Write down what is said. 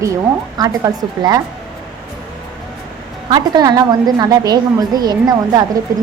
தெரியும் ஆட்டுக்கால் சூப்பில். ஆட்டுக்கால் நல்லா வந்து நல்லா வேகும் பொழுது எண்ணெய் வந்து அதில் பிரிஞ்சு.